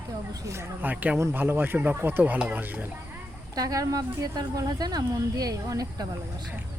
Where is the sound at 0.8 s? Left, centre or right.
Right.